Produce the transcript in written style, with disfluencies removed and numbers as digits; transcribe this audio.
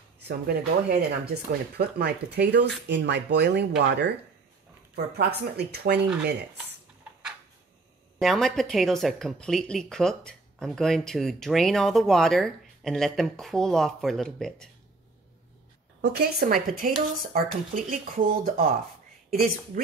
So I'm going to go ahead and I'm just going to put my potatoes in my boiling water for approximately 20 minutes. Now my potatoes are completely cooked. I'm going to drain all the water and let them cool off for a little bit. Okay, so my potatoes are completely cooled off. It is